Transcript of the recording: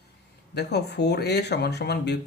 দেখো, 4a সমান সমান বিয়োগ।